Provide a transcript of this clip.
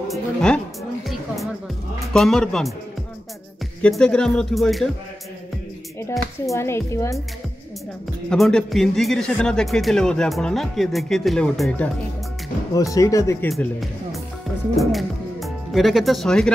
ହାଁ? ବୁଞ୍ଚି କମରବନ୍ଦ। କମରବନ୍ଦ। କେତେ ଗ୍ରାମର ଥିବ ଏଇଟା? ଏଇଟା ଅଛି 181 ଗ୍ରାମ। ଆପଣ ଟିକେ ପିନ୍ଧିକିରି ସେଦିନ ଦେଖେଇଥିଲେ ବୋଧେ ଆପଣ, ନା କିଏ ଦେଖେଇଥିଲେ ଗୋଟେ ଏଇଟା? ଓ, ସେଇଟା ଦେଖେଇଥିଲେ। ଏଇଟା କେତେ? 100 ଗ୍ରାମ।